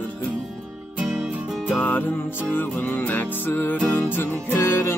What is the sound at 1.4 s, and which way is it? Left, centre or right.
Music, centre.